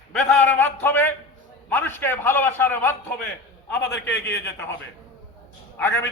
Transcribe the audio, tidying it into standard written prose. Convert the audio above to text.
মেধার মাধ্যমে, মানুষকে ভালোবাসার মাধ্যমে আমাদেরকে এগিয়ে যেতে হবে। আগামী।